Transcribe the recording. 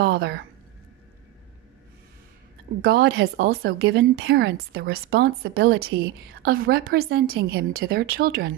Father. God has also given parents the responsibility of representing Him to their children.